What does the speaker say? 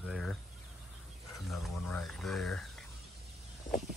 There. Another one right there.